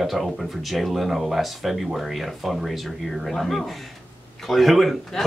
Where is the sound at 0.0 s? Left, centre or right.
Centre.